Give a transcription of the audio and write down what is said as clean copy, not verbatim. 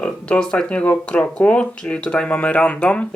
Do ostatniego kroku, czyli tutaj mamy random.